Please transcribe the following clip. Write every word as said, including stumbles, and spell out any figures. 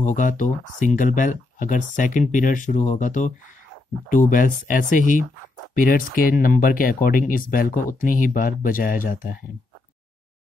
होगा तो single bell, अगर सेकंड पीरियड शुरू होगा तो टू बेल्स। ऐसे ही पीरियड्स के नंबर के अकॉर्डिंग इस बेल को उतनी ही बार बजाया जाता है।